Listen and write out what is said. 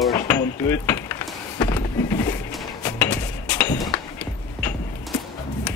Stone to it.